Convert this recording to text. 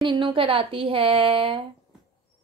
निन्नू कराती है।